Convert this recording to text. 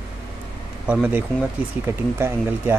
और मैं देखूंगा कि इसकी कटिंग का एंगल क्या।